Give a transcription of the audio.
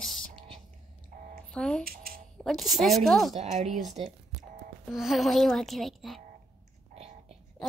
Fine. Where does this go? I already used it. Why are you walking like that?